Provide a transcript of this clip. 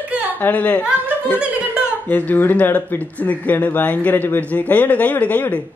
ആണല്ലേ? ഡൂഡിന്റെ അവിടെ പിടിച്ച് നിൽക്കുകയാണ്, ഭയങ്കരമായിട്ട് പേടിച്ച്. കൈവിട് കൈവിട് കൈവിട്.